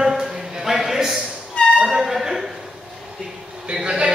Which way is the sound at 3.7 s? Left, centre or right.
Right.